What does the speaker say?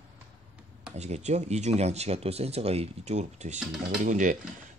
아시겠죠? 이중 장치가 또 센서가 이쪽으로 붙어 있습니다. 그리고 이제